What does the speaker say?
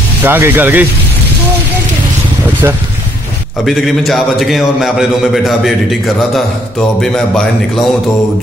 कहाँ गई, घर गई? अच्छा, अभी तकरीबन 4 बज गए हैं और मैं अपने रूम में बैठा अभी एडिटिंग कर रहा था। तो अभी मैं बाहर निकला हूँ तो।